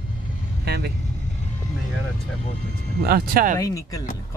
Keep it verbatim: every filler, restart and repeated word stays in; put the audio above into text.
हैं भाई? नहीं यार, अच्छा है, बहुत अच्छा है। अच्छा है भाई, निकल।